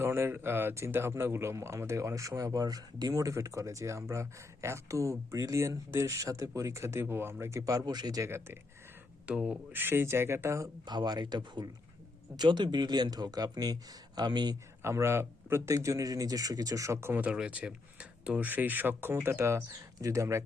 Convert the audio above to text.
ধরনের চিন্তাভাবনাগুলো আমাদের অনেক সময় আবার ডিমোটিভেট করে যে আমরা এত ব্রিলিয়েন্টদের সাথে পরীক্ষা দেব, আমরা কি পারবো সেই জায়গাতে? তো সেই জায়গাটা ভাবা আরেকটা ভুল। যত ব্রিলিয়ান্ট হোক আপনি, আমি, আমরা প্রত্যেকজনেরই নিজস্ব কিছু সক্ষমতা রয়েছে। তো সেই সক্ষমতাটা যদি আমরা